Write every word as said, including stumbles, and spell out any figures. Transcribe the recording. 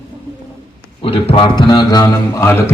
ഒരു പ്രാർത്ഥനാ ഗാനം ആലപി.